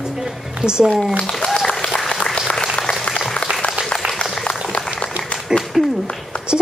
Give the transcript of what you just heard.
谢谢。接下。